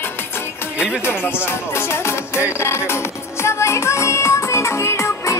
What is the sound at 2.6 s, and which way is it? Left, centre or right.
Music, left.